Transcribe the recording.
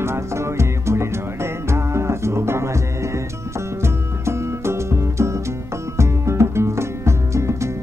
Maso ye bolilole na so kamale.